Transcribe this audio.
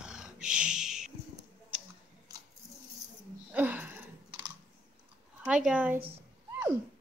Shh. Hi guys.